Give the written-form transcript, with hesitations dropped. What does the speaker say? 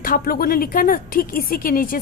आप लोगों ने लिखा ना, ठीक इसी के नीचे।